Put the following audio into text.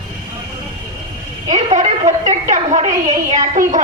এরপরে প্রত্যেকটা ঘরে এই একই।